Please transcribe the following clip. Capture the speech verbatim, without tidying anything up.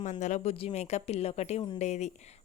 మందలో బుజ్జి మేక పిల్లొకటి ఉండేది.